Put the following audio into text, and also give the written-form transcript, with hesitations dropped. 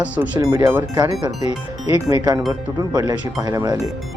Social मीडियावर कार्यकर्ते एकमेकांवर तुटून पडल्याचे पाहायला मिळाले.